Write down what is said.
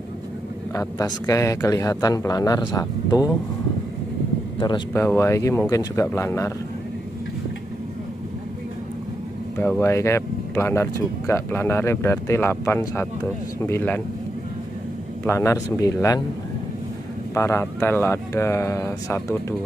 Atas kayak kelihatan planar 1, terus bawah ini mungkin juga planar. Bawah ini kayak planar juga, planarnya berarti 8 1 9, planar 9, paratel ada 1 2.